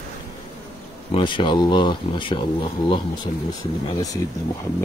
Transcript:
ما شاء الله ما شاء الله، اللهم صل وسلم على سيدنا محمد.